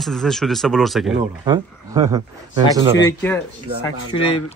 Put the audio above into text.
Desa shu desa bo'laversa kerak. Bo'laveradi. Ha? 8 kurakka 8 kurak.